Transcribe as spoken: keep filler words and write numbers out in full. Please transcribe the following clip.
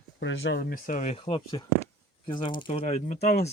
Приїжджали місцеві хлопці, які заготовляють метал.